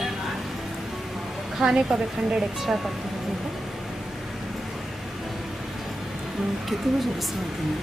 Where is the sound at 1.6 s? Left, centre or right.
Right.